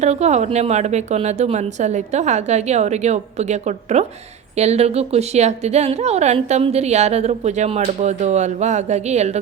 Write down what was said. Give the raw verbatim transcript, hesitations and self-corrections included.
ಎಲ್ರಿಗೂ ಅವ್ರನ್ನೇ ಮಾಡಬೇಕು ಅನ್ನೋದು ಮನಸ್ಸಲ್ಲಿತ್ತು. ಹಾಗಾಗಿ ಅವರಿಗೆ ಒಪ್ಪಿಗೆ ಕೊಟ್ಟರು. ಎಲ್ರಿಗೂ ಖುಷಿ ಆಗ್ತಿದೆ. ಅಂದರೆ ಅವ್ರ ಅಣ್ಣ ತಮ್ಮಂದಿರು ಯಾರಾದರೂ ಪೂಜೆ ಮಾಡ್ಬೋದು ಅಲ್ವಾ, ಹಾಗಾಗಿ ಎಲ್ರಿಗೂ.